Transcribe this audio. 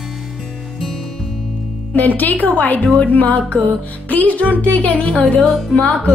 Then take a whiteboard marker. Please don't take any other marker.